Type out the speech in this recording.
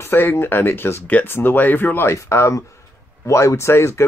thing, and it just gets in the way of your life. What I would say is go